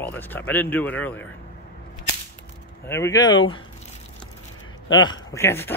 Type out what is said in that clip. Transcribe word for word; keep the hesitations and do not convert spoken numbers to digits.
All this time. I didn't do it earlier. There we go. Ah, we can't stop.